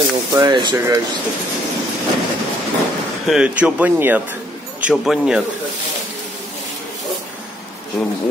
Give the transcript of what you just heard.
Золотая еще качество. Чё бы нет. Чё бы нет.